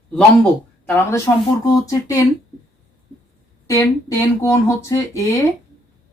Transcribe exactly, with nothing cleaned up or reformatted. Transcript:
লম্ব। তাহলে আমাদের সম্পর্ক হচ্ছে ten ten ten কোণ হচ্ছে এ।